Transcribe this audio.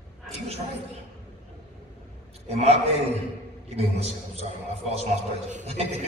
He was right. In my opinion, give me one second, I'm sorry, I lost my place.